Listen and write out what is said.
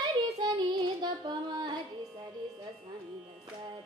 ರಿ ಸ ನಿ ದ ಪ ಮ ರಿ ಸ ರಿ ಸ ಸ ನಿ ದ ಸ.